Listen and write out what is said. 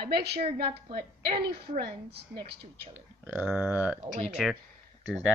I make sure not to put any friends next to each other. Teacher, does that